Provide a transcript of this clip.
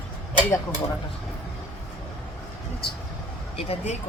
এই দেখো বড়াটা, এটা দিয়েই।